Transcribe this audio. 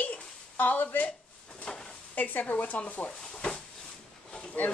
All of it, except for what's on the floor. And